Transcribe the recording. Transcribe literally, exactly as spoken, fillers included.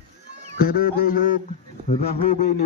करोगे योग रहोगे।